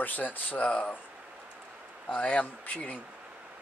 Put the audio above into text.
Since I am shooting